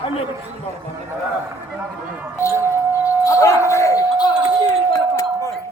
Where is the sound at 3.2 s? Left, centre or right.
Left.